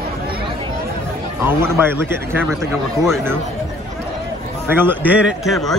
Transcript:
I don't want nobody to look at the camera and think I'm recording them. They gonna look dead at the camera. Are